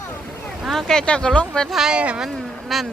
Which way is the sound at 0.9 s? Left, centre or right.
Centre.